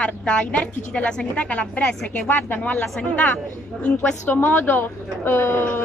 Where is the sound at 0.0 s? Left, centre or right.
Left.